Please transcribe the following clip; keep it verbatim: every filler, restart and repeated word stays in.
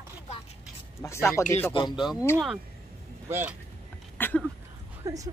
Basta ako dito ko. Dum dum. Mwah. Back.